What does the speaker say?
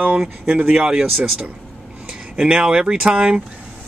Into the audio system. And now every time